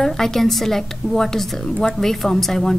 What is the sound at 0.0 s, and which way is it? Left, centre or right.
A woman's voice, centre.